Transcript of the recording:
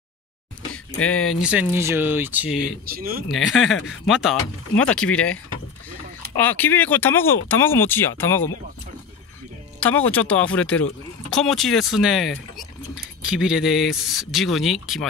2021年。またキビレ。あ、キビレ、これ卵持ちや。卵ちょっと溢れてる。小持ちですね。キビレです。ジグに来ま